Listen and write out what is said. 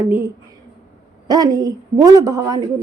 దాని మూల భావాన్ని.